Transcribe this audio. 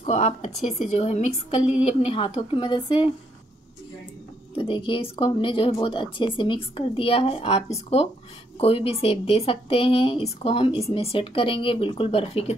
इसको आप अच्छे से जो है मिक्स कर लीजिए अपने हाथों की मदद से। तो देखिए इसको हमने जो है बहुत अच्छे से मिक्स कर दिया है। आप इसको कोई भी शेप दे सकते हैं। इसको हम इसमें सेट करेंगे बिल्कुल बर्फ़ी के।